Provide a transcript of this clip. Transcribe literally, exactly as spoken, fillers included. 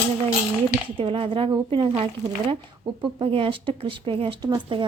ಏನದ ನೀರು ಹೆಚ್ಚಿರ್ತೀವಲ್ಲ, ಅದ್ರಾಗ ಉಪ್ಪಿನಾಗ ಹಾಕಿ ಹುರಿದ್ರೆ ಉಪ್ಪುಪ್ಪಾಗೆ ಅಷ್ಟು ಕ್ರಿಸ್ಪಿಯಾಗಿ ಅಷ್ಟು ಮಸ್ತಾಗಿ.